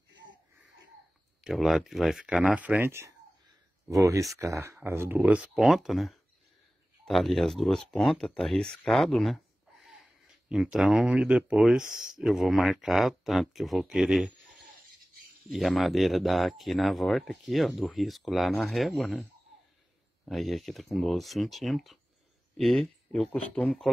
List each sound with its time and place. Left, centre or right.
1.4 s speech: centre
2.2 s speech: centre
3.9 s speech: right
5.2 s speech: centre
5.6 s speech: centre
15.5 s speech: centre
20.2 s speech: centre